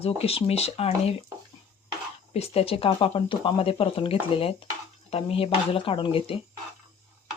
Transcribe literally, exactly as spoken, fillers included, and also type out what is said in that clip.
जो किशमिश आणि पिस्त्याचे काप आपण तुपामध्ये परतून घेतलेले आहेत. आता मी हे बाजूला काढून घेते.